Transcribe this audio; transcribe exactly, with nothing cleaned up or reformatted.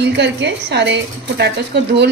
पील करके सारे पोटैटोज को धो।